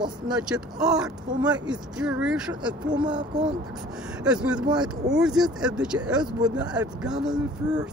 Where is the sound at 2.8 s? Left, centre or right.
Centre.